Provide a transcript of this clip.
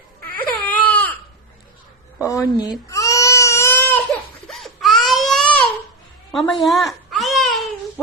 Ponyit. Mamaya.